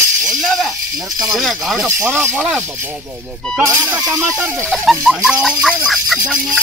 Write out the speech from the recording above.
बोल ना बे। तेरे घर का पड़ा पड़ा है, कहाँ का टमाटर दे? महंगा हो गया बे।